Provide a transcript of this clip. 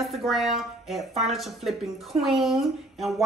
Instagram @furnitureflippingqueen, and